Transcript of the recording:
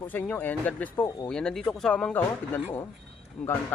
Po sa inyo and God bless po. Oh, yan, nandito ko sa mangga, oh. Tignan mo, oh. Ang ganda.